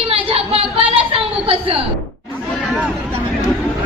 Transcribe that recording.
माझ्या बापाला सांगू कसं?